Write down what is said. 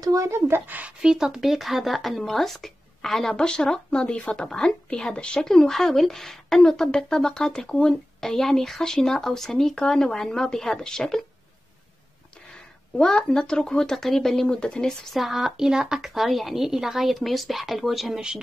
ونبدأ في تطبيق هذا الماسك على بشرة نظيفة طبعا بهذا الشكل. نحاول أن نطبق طبقة تكون يعني خشنة أو سميكة نوعا ما بهذا الشكل، ونتركه تقريبا لمدة نصف ساعة إلى أكثر، يعني إلى غاية ما يصبح الوجه مشدود.